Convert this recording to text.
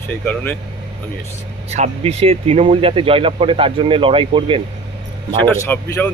সেই কারণে আমি এসেছি। 26-এ তৃণমূল যাতে জয়লাভ করে তার জন্য লড়াই করবেন? সেটা 26 এখন।